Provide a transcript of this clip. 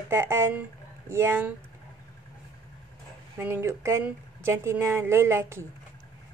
Perkataan yang menunjukkan jantina lelaki.